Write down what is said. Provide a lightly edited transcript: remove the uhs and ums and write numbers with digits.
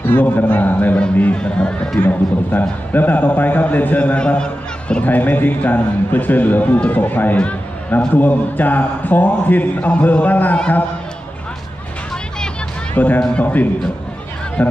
ร่วมกันมาในวันนี้นะครับกับพี่น้องทุกคนทุกท่านลำดับต่อไปครับเรียนเชิญนะครับคนไทยไม่ทิ้งกันเพื่อช่วยเหลือผู้ประสบภัยน้ำท่วมจากท้องถิ่นอำเภอบ้านลาดครับ ตัวแทนท้องถิ่น ท่าน